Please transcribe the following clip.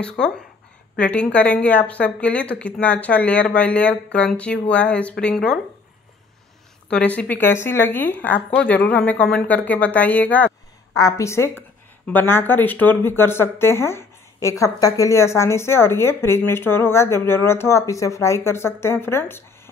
इसको प्लेटिंग करेंगे आप सबके लिए। तो कितना अच्छा layer by layer crunchy हुआ है स्प्रिंग रोल। तो रेसिपी कैसी लगी आपको ज़रूर हमें कमेंट करके बताइएगा। आप इसे बनाकर स्टोर भी कर सकते हैं एक हफ्ता के लिए आसानी से, और ये फ्रिज में स्टोर होगा। जब ज़रूरत हो आप इसे फ्राई कर सकते हैं फ्रेंड्स।